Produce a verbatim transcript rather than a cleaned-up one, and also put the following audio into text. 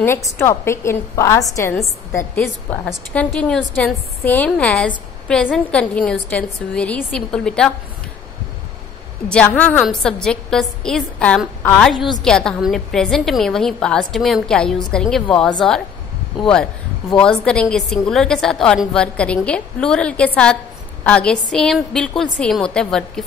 Next topic in past tense, that is past continuous tense, same as present continuous tense, very simple बेटा। जहां हम subject plus is am are use किया था हमने present में, वहीं पास्ट में हम क्या यूज करेंगे, वॉज और वर। वॉज करेंगे सिंगुलर के साथ और वर करेंगे प्लूरल के साथ। आगे सेम, बिल्कुल सेम होता है वर्ब की।